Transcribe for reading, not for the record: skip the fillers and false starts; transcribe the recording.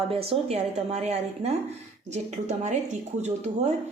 બેસો ત્યારે તમારે આ રીતના જેટલું તમારે તીખું જોતું હોય.